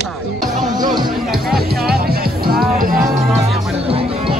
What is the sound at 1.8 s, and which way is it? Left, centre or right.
Music, right.